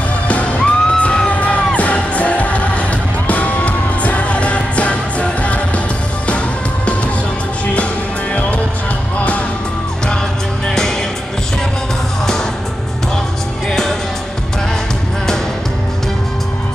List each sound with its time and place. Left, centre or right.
0.3 s music: left
8.3 s music: left
13.7 s music: centre